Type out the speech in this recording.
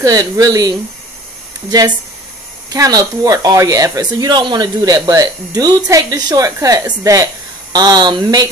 Could really just kind of thwart all your efforts. So you don't want to do that, but do take the shortcuts that make